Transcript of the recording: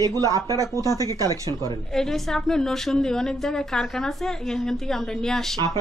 এগুলো আপনারা কোথা থেকে কালেকশন করেন? এটা হচ্ছে আপনার নরসিংদী, অনেক জায়গায় কারখানা আছে, এখান থেকে আমরা নিয়ে আসি।